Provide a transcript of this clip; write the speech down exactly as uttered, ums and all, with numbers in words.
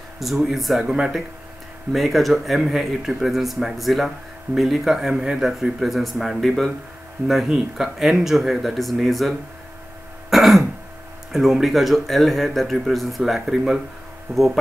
Zoo is zygomatic. मे का जो M है it represents maxilla. मिली का एम है that represents mandible. नहीं का एन जो है that is nasal. लोमड़ी का जो एल है that represents lacrimal. वो।